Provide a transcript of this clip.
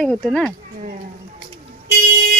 হতো না।